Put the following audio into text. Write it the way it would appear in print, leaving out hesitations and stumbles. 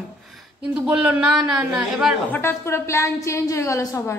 কিন্তু বললো না না না, এবার হঠাৎ করে প্ল্যান চেঞ্জ হয়ে গেল সবার।